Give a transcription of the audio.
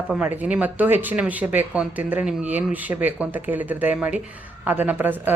ಮಾಡಿದ್ದೀನಿ. ಮತ್ತು ಹೆಚ್ಚಿನ ವಿಷಯ ಬೇಕು ಅಂತಂದರೆ, ನಿಮ್ಗೆ ಏನು ವಿಷಯ ಬೇಕು ಅಂತ ಕೇಳಿದರೆ ದಯಮಾಡಿ ಅದನ್ನು.